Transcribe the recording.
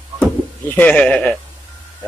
Yeah.